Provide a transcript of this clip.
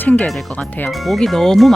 챙겨야 될 것 같아요. 모기 너무.